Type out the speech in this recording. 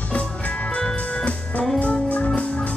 (no speech)